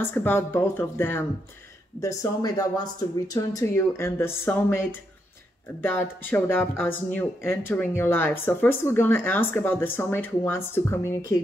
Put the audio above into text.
Ask about both of them, the soulmate that wants to return to you and the soulmate that showed up as new entering your life. So first we're going to ask about the soulmate who wants to communicate.